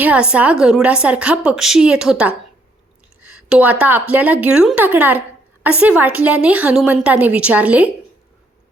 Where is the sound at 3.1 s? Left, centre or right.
Centre.